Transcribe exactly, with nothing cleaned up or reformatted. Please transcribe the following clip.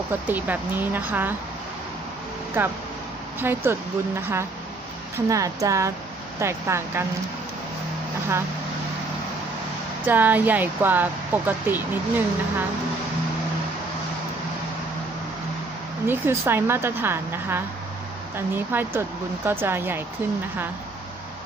กติแบบนี้นะคะ กับไพ่ตรวจบุญนะคะ ขนาดจะแตกต่างกันนะคะ จะใหญ่กว่าปกตินิดนึงนะคะ อันนี้คือไซส์มาตรฐานนะคะ ตอนนี้ไพ่ตรวจบุญก็จะใหญ่ขึ้นนะคะ